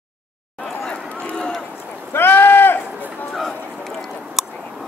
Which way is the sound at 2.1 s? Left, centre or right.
Left.